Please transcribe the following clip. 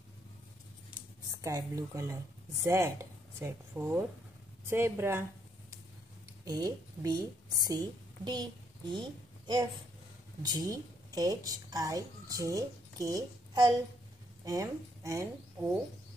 Sky blue color. Z. Z for zebra. A, B, C, D, E, F, G, H, I, J, K, L, M, N, O.